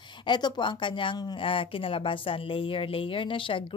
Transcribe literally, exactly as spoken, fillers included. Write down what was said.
Ito po ang kanyang uh, kinalabasan. Layer, layer na siya.